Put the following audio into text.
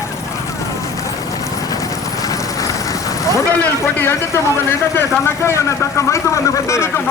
முதலில் கொடி எடுத்து முதல் இடத்தை தனக்கு என தக்க வைத்து வந்து கொண்டிருக்கும்.